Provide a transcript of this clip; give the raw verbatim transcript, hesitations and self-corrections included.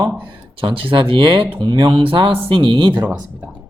전치사 뒤에 동명사 singing이 들어갔습니다.